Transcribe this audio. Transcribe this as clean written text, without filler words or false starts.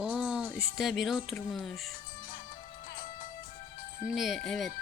Oo, üstte biri oturmuş. Şimdi evet.